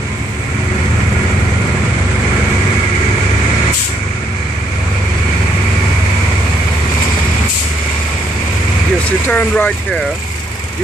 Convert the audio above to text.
Yes, you turn right here.